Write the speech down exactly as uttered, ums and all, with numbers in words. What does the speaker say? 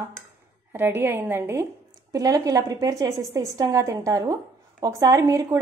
Ready అయిందండి. పిల్లలకి ఇలా ప్రిపేర్ చేసిస్తే ఇష్టంగా తింటారు. ఒకసారి మీరు కూడా.